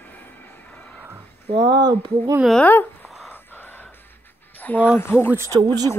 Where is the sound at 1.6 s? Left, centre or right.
Right.